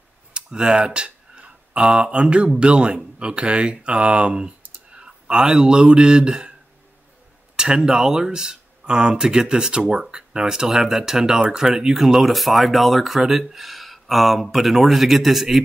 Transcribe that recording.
that under billing, okay, I loaded $10 to get this to work. Now I still have that $10 credit. You can load a $5 credit, but in order to get this